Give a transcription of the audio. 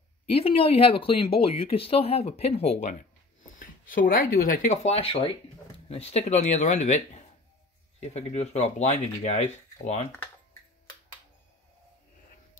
Even though you have a clean bowl, you can still have a pinhole in it. So what I do is I take a flashlight and I stick it on the other end of it. See if I can do this without blinding you guys. Hold on.